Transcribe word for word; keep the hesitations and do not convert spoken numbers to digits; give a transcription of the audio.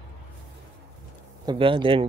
तो ब्याह देने।